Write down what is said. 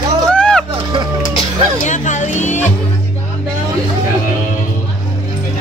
Ya kali. Halo.